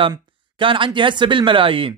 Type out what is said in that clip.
كان عندي هسه بالملايين.